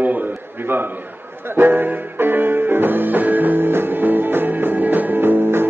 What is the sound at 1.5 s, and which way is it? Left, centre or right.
Music, right.